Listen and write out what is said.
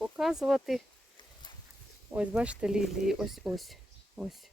Показувати. Ось, бачите, лілії, ось.